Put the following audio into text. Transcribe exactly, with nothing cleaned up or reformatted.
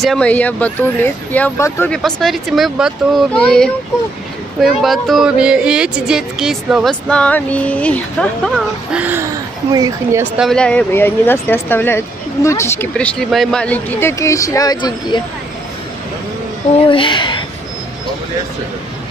Друзья мои, я в Батуми. Я в Батуми, посмотрите, мы в Батуми. Мы в Батуми. И эти детки снова с нами. Мы их не оставляем, и они нас не оставляют. Внучечки пришли мои маленькие, такие сладенькие. Ой.